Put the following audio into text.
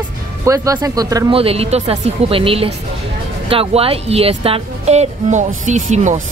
Pues vas a encontrar modelitos así juveniles, kawaii, y están hermosísimos.